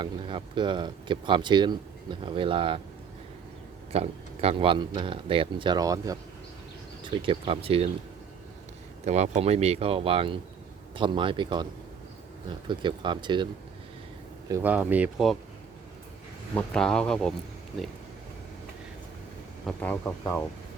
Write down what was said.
นะครับ เพื่อเก็บความชื้นนะฮะเวลา กลางวันนะฮะแดดมันจะร้อนครับ ช่วยเก็บความชื้น แต่ว่าพอไม่มีก็วางท่อนไม้ไปก่อน นะเพื่อเก็บความชื้น หรือว่ามีพวก มะพร้าวครับผมนี่ มะพร้าวเก่าๆ